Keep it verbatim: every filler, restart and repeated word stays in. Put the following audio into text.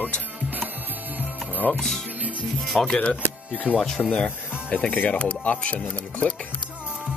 Oops. I'll get it. You can watch from there. I think I gotta hold Option and then click.